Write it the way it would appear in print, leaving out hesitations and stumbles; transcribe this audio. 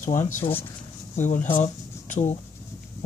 1, so we will have 2.